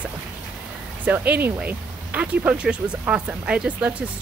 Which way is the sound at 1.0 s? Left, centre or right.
Right.